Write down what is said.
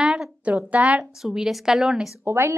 Trotar, subir escalones o bailar.